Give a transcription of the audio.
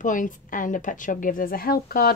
Points, and the pet shop gives us a help card.